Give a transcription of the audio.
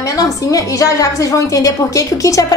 Menorzinha e já já vocês vão entender por que que o kit é pra